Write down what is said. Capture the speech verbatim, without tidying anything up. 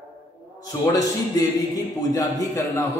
षोडशी देवी की पूजा भी करना हो।